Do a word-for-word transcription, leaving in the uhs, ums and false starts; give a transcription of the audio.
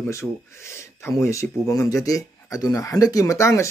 ꯑꯃꯁꯨ ꯊꯃꯣꯏ ꯑꯁꯤ ꯄꯨꯕ ꯉꯝꯖꯗꯦ꯫ ꯑꯗꯨꯅ ꯍꯟꯗꯛꯀꯤ ꯃꯇꯥꯡ ꯑꯁꯤ।